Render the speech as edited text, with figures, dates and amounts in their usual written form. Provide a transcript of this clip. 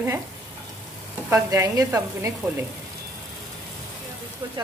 है पक जाएंगे तब इन्हें खोलेंगे। अब इसको।